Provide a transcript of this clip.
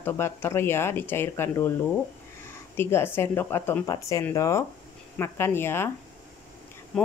Atau butter ya, dicairkan dulu 3 sendok atau 4 sendok makan ya.